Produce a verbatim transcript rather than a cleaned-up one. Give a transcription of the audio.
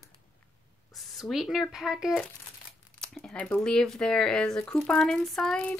Sweetener packet, and I believe there is a coupon inside.